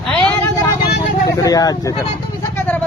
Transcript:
तिकडे या आजी. तुम्ही सरका जरा.